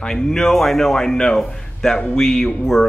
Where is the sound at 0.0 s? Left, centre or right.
Centre.